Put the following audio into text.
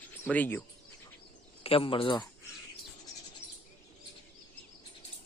મરી ગયું. કેમ પણ જો.